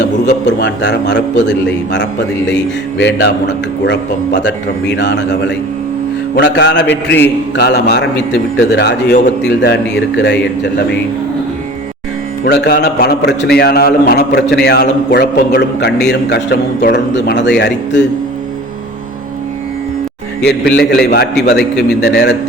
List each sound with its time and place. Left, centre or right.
0.4 s a man's voice: left
3.0 s a man's voice: left
12.5 s a man's voice: left
20.4 s a man's voice: left